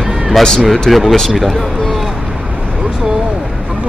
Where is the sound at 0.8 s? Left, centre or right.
Centre.